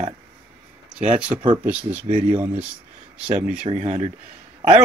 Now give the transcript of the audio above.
So that's the purpose of this video on this 7300. I